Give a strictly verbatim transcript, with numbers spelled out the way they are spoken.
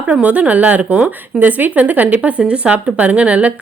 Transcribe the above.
சாப்பிடும் போது நல்லாயிருக்கும். இந்த ஸ்வீட் வந்து கண்டிப்பாக செஞ்சு சாப்பிட்டு பாருங்கள். நல்லா.